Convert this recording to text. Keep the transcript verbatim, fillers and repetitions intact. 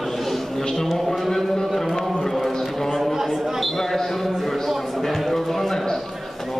У сьогоднішньому поєдинку отримав гравець футбольного клубу Гайсин Костянтин Ковжаневський.